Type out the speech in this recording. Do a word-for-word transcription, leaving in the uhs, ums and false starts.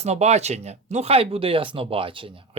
Яснобачення? Ну, хай буде яснобачення.